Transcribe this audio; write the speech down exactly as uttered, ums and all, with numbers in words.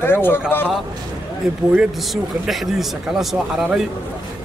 Dareewalka ahaa ee booyadda suuqa dhexdiisa kala soo cararay.